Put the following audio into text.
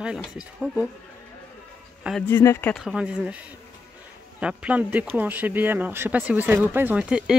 C'est trop beau. À 19,99. Il y a plein de décos en chez BM. Alors, je sais pas si vous savez ou pas, ils ont été